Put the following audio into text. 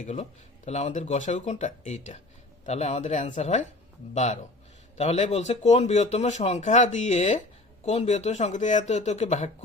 গেল। তাহলে আমাদের গসাগু কোনটা? এইটা। তাহলে আমাদের অ্যান্সার হয় 12। তাহলে বলছে কোন বৃহত্তম সংখ্যা দিয়ে এত এতকে ভাগ।